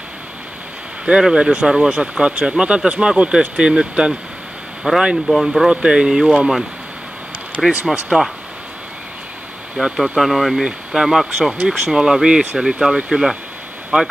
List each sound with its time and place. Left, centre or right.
1.2 s speech: centre
5.7 s speech: centre
7.6 s speech: centre
9.8 s speech: centre
10.6 s speech: centre
11.5 s speech: centre
13.1 s speech: centre